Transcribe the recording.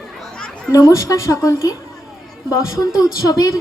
নমস্কার সকলকে। বসন্ত উৎসবের।